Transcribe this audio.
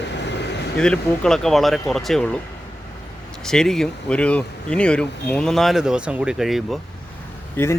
ഇതിൽ പൂക്കളൊക്കെ വളരെ കുറച്ചേ ഉള്ളൂ. ശരിക്കും ഇനിയൊരു 3-4 ദിവസം കൂടി കഴിയുമ്പോൾ ഇതിന്റെ